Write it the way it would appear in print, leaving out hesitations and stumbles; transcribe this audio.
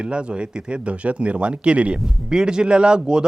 जिल्हा जो आहे तिथे दहशत निर्माण केलेली आहे. बीड जिल्ह्याला.